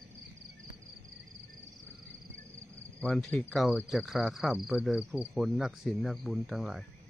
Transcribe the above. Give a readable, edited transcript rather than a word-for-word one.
วันตี้ 9 จะคลาคล่ำไปโดยผู้คนนักศีลนักบุญตังหลาย